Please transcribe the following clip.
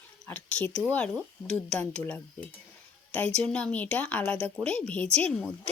আর খেতেও আরও দুর্দান্ত লাগবে। তাই জন্য আমি এটা আলাদা করে ভেজে এর মধ্যে।